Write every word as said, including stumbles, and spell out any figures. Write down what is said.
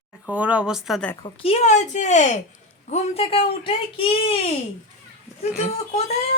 দেখো ওর অবস্থা দেখো, কি হয়েছে ঘুম থেকে উঠে কি? তুই কোথায়?